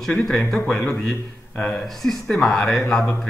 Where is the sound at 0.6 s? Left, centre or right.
Left.